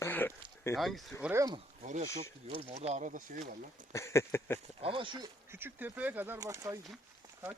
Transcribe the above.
Hangisi? Oraya mı? Oraya çok gidiyor oğlum. Orada arada şey var lan. Ama şu küçük tepeye kadar bak sayayım. Kaç?